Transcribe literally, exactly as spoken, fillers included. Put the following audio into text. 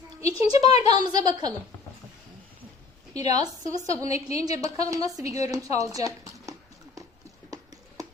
İkinci bardağımıza bakalım. Biraz sıvı sabun ekleyince bakalım nasıl bir görüntü alacak.